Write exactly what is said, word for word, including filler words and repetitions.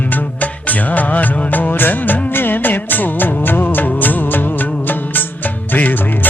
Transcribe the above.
ഞാനുമൊരന്യനെ പോ വെറും.